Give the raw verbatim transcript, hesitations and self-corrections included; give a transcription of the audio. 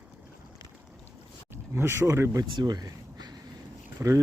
Ну що, рибацюги?